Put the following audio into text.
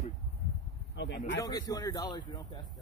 Okay. We don't get $200. We don't pass.